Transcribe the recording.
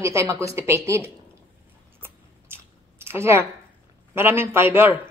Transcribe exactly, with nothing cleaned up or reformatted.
Hindi tayo mag-constipated. Kasi maraming fiber.